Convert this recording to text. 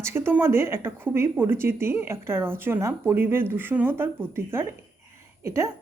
আজকে তোমাদের একটা খুবই পরিচিতি একটা রচনা, পরিবেশ দূষণ ও তার প্রতিকার, এটা।